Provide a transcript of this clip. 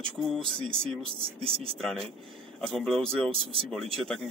Sílu z té své strany a zmobilizují svý voliče, tak.